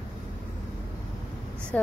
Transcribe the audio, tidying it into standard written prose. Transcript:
So.